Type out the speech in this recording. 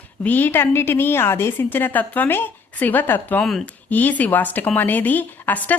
వీటన్నిటినీ ఆదేశించిన తత్వమే శివతత్వం. ఈ శివాష్టకం అనేది అష్ట